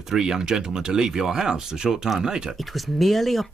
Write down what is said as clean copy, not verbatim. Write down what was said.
Three young gentlemen to leave your house a short time later. It was merely a